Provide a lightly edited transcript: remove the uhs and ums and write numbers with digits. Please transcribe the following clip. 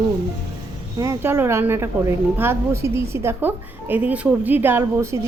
হ্যাঁ চলো রান্নাটা করে নিই। ভাত বসিয়ে দিয়েছি দেখো, এদিকে সবজি ডাল বসিয়ে।